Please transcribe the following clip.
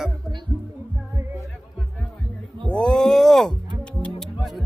โอ้ สุด